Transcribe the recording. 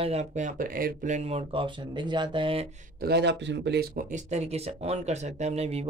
आपको यहाँ पर एयरप्लेन मोड का ऑप्शन दिख जाता है। तो गाइस आप सिंपली इसको इस तरीके से ऑन कर सकते हैं अपने वीवो।